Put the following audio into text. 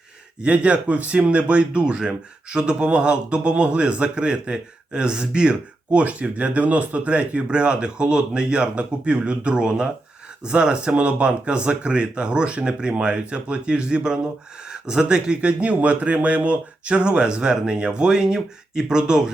Я дякую всім небайдужим, що допомогли закрити збір коштів для 93-ї бригади «Холодний Яр» на купівлю дрона. Зараз ця монобанка закрита, гроші не приймаються, платіж зібрано. За декілька днів ми отримаємо чергове звернення воїнів і продовжимо.